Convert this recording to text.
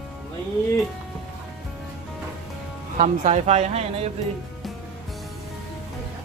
นี่ ทำสายไฟให้นะ FC.